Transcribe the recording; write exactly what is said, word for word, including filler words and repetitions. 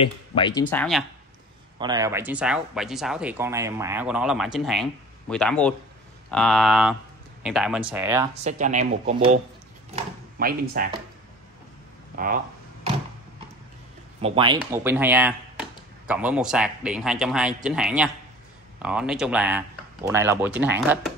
bảy chín sáu nha. Con này là bảy chín sáu, bảy chín sáu thì con này mã của nó là mã chính hãng mười tám vôn. À, hiện tại mình sẽ set cho anh em một combo máy pin sạc. Đó. Một máy, một pin hai A cộng với một sạc điện hai trăm hai mươi chính hãng nha. Đó, nói chung là bộ này là bộ chính hãng hết.